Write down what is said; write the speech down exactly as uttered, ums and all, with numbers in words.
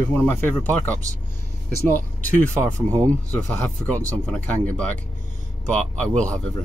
One of my favourite park ups. It's not too far from home, so if I have forgotten something I can get back, but I will have everything.